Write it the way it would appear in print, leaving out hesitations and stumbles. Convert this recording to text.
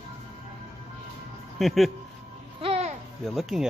You're looking